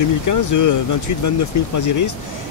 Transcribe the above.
2015 de 28-29 000 croisiéristes.